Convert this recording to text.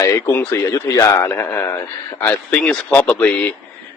ยกรุงศรีอยุธยานะฮะI think it's probably.